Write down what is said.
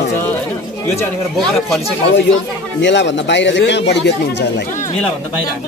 होइन, यो चाहिँ अनिखेर बोक्रा फलिसक्यो। अब यो मेलाभन्दा बाहिर चाहिँ कहाँ बढी बेच्नुहुन्छ यसलाई? मेलाभन्दा बाहिर।